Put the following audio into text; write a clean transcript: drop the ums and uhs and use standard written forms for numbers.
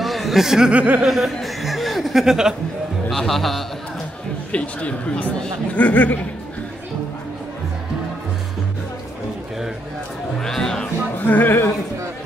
PhD in poo slang. There you go. Wow.